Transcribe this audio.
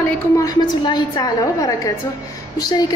عليكم ورحمة الله تعالى وبركاته. مشتركات.